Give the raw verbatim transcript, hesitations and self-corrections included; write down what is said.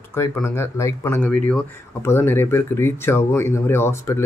Subscribe பண்ணுங்கள், like பண்ணுங்கள் video. அப்போ தான் நிறைய பேருக்கு ரீச் ஆகும் இந்த மாதிரி ஹாஸ்பிட்டல்.